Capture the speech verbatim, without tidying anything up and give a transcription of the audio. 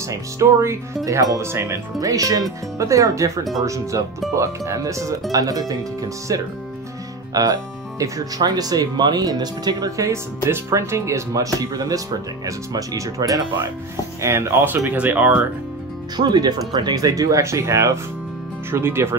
Same story, they have all the same information, but they are different versions of the book, and this is another thing to consider. Uh, if you're trying to save money in this particular case, this printing is much cheaper than this printing, as it's much easier to identify. And also because they are truly different printings, they do actually have truly different